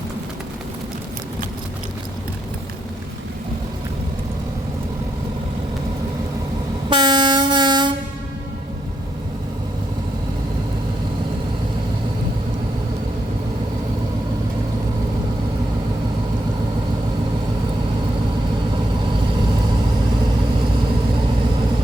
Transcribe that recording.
(no speech)